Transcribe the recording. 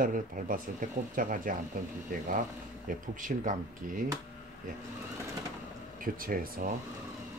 밟았을 때 꼼짝하지 않던 기계가 북실 감기 교체해서.